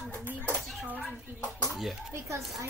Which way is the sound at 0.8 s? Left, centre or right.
Right.